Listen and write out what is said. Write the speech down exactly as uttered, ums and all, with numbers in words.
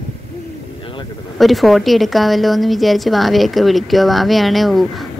ഒരു ഫോട്ടോ എടുക്കാമല്ലോ എന്ന് വിചാരിച്ച് വാവയൊക്കെ വിളിക്കുക. വാവയാണ്.